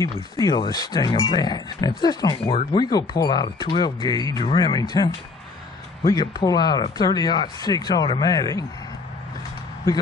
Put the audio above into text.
He would feel the sting of that. Now, if this don't work, we go pull out a 12 gauge Remington. We could pull out a 30-06 automatic. We could